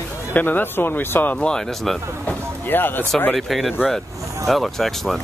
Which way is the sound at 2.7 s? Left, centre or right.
Left.